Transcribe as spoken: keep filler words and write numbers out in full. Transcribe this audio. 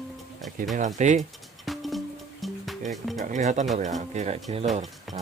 Kayak gini nanti. Oke, nggak kelihatan lur ya. Oke, kayak gini lur.